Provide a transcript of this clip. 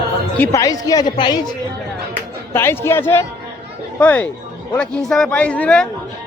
কি প্রাইস কি আছে? প্রাইস কি আছে? ওই ওরা কি হিসাবে প্রাইস দিবে?